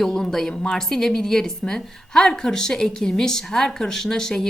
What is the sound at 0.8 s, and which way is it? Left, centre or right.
Speech, centre.